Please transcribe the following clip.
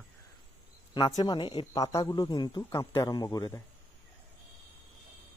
নাচে মানে এর পাতাগুলো কিন্তু কাঁপতে আরম্ভ করে দেয়।